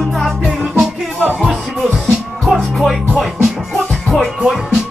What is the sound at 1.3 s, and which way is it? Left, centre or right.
Music, centre.